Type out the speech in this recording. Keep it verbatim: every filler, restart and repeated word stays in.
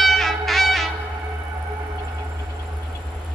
(no speech)